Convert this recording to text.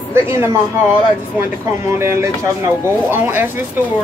The end of my haul. I just wanted to come on there and let y'all know. Go on Ashley store.